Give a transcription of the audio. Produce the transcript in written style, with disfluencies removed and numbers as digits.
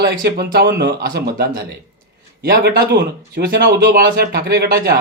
155 असं मतदान झाले. या गटातून शिवसेना उद्धव बाळासाहेब ठाकरे गटाच्या.